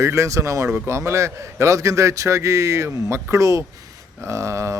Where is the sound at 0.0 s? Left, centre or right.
Right.